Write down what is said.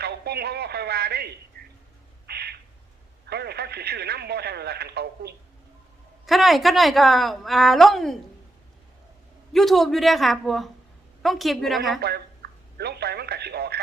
เขากลุ่มเขาบ่ค่อยว่าเด้ เขาสิซื้อนำบ่เท่านั้นล่ะคันเขากลุ่ม ข้าน้อยก็ลง YouTube อยู่เด้อค่ะปู่ ลงคลิปอยู่นะคะ ลงไปมันก็สิออก